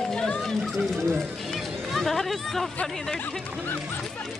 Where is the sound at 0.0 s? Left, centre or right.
Centre.